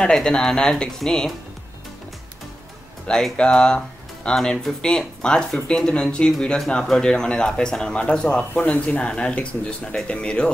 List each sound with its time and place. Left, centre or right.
0.0 s a man's voice: centre
3.1 s speech: centre
4.4 s speech: centre
4.8 s a man's voice: centre
8.5 s speech: left